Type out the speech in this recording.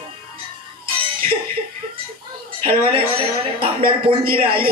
হ্যাঁ, মানে আপনার পুঞ্জি নাই।